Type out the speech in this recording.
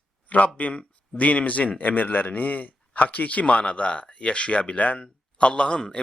Rabbim dinimizin emirlerini hakiki manada yaşayabilen, Allah'ın